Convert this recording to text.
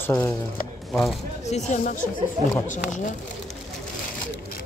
Voilà. Si, si, elle marche, c'est sûr, le chargeur.